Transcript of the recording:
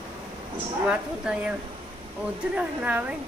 માથું તો અહીંયા ઉધરસ ના આવે ને.